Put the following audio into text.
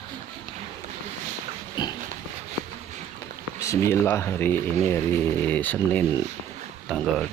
Bismillah, hari ini hari Senin tanggal